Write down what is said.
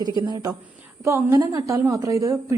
ഇരിക്കുന്നത് കേട്ടോ. അപ്പോൾ അങ്ങനെ നട്ടാൽ മാത്രമേ ഇത്